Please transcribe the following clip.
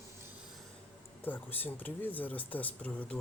Так, усім привіт! Зараз тест проведу.